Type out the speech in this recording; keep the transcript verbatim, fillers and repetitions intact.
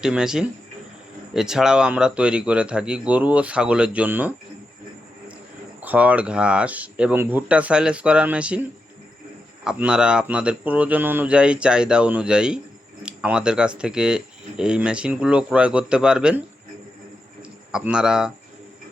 Machine. এছাড়াও আমরা তৈরি করে থাকি গরু ও ছাগলের জন্য খড়, ঘাস এবং ভুট্টা সাইলেজ করার মেশিন। আপনারা আপনাদের প্রয়োজন অনুযায়ী, চাহিদা অনুযায়ী আমাদের কাছ থেকে এই মেশিনগুলো ক্রয় করতে পারবেন। আপনারা।